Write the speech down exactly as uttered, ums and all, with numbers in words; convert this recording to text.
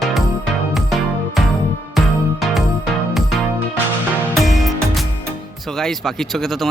So guys, পাখির চোখে তো তোমার।